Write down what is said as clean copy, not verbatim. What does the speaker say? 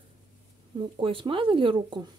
Мукой смазали руку.